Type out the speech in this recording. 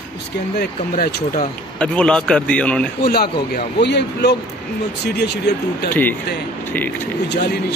उसके अंदर एक कमरा है छोटा। अभी वो लॉक कर दिया उन्होंने। वो लॉक हो गया। वो ये लोग सीढ़ियाँ सीढ़ियाँ टूटते हैं। ठीक ठीक। कोई जाली नहीं।